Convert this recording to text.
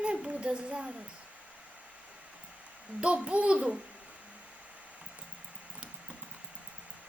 Не буде зараз. Добуду.